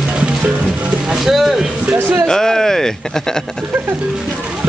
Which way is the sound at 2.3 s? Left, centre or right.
Centre.